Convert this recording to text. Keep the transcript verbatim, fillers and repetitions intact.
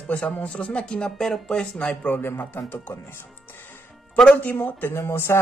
Después a Monstruos Máquina, pero pues no hay problema tanto con eso. Por último, tenemos a